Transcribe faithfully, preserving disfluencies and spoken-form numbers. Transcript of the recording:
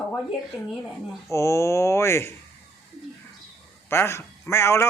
เขาก็เย็บอย่างนี้แหละเนี่ย โอ้ย ไปะไม่เอาแล้ว